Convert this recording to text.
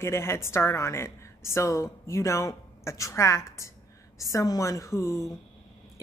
Get a head start on it so you don't attract someone who